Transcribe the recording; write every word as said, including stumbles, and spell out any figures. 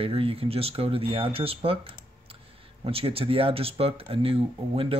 You can just go to the address book. Once you get to the address book, a new window.